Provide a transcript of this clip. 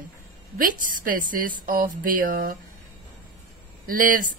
Which species of bear lives